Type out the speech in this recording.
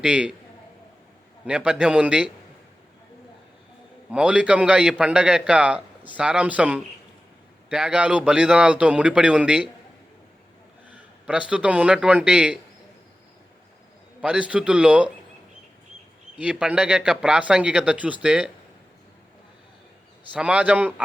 నేపథ్యం ఉంది. మౌలికంగా ఈ పండగ యొక్క సారాంశం త్యాగాలు, బలిదానాలతో ముడిపడి ఉంది. ప్రస్తుతం ఉన్నటువంటి పరిస్థితుల్లో ఈ పండగ యొక్క ప్రాసంగికత చూస్తే సమాజం.